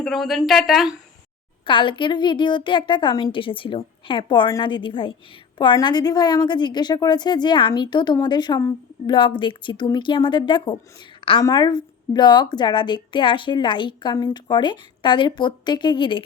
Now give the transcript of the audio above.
মতন টাটা। কালকের ভিডিওতে একটা কমেন্ট এসেছিলো, হ্যাঁ, পর্ণা দিদিভাই। পর্ণা দিদিভাই আমাকে জিজ্ঞাসা করেছে যে আমি তো তোমাদের সব ব্লগ দেখছি, তুমি কি আমাদের দেখো? আমার ব্লগ যারা দেখতে আসে, লাইক কমেন্ট করে, তাদের প্রত্যেকে গিয়ে দেখে।